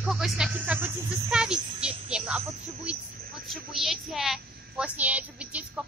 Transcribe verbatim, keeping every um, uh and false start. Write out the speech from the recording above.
Kogoś na kilka godzin zostawić z dzieckiem, a potrzebujecie, potrzebujecie właśnie, żeby dziecko